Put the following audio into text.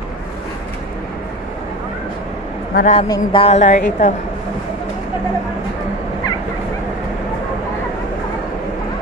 Maraming dollar ito.